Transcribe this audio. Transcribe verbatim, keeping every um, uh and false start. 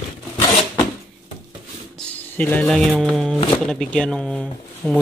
Sila lang yung hindi ko nabigyan nung.